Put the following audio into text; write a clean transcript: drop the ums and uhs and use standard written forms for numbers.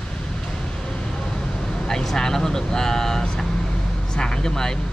Ánh sáng nó không được sáng cho mấy.